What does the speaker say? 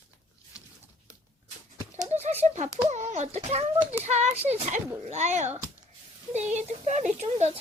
저도 사실 바풍 어떻게 하는 건지 사실 잘 몰라요. 근데 이게 특별히 좀 더.